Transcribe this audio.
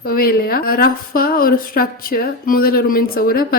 வேலையாக ரஃப்பாக ஒரு ஸ்ட்ரக்சர் முதல் ஒரு மென்ஸை விட.